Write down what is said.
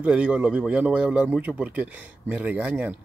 Siempre digo lo mismo, ya no voy a hablar mucho porque me regañan.